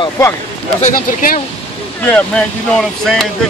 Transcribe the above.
Punky, you wanna say something to the camera? Yeah, man, you know what I'm saying?